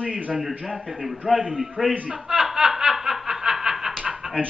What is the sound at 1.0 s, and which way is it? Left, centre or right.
Speech, centre.